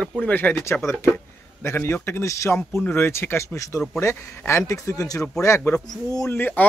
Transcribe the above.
পূর্ণিমা শাড়ি দিচ্ছে আপনাদেরকে। দেখেন ইয়কটা কিন্তু সম্পূর্ণ রয়েছে কাশ্মীর সুতোর উপরে, অ্যান্টিক সিকোয়েন্সের উপরে, একবারে ফুললি।